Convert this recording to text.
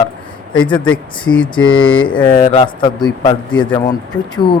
এই যে দেখছি যে রাস্তার দুই পাশ দিয়ে যেমন প্রচুর।